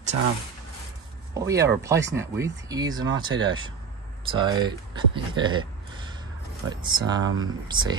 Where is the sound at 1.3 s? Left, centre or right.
Centre.